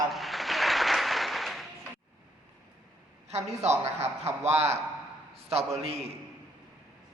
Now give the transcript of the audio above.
คำที่สองนะครับคำว่า strawberry.